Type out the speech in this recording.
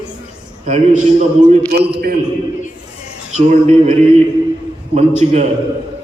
Have you seen the movie 12th Fail? చూడండి, very మంచిగా.